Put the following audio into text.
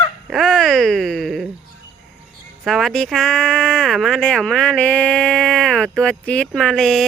เออ สวัสดีค่ะ มาแล้วมาแล้ว ตัวจี๊ดมาแล้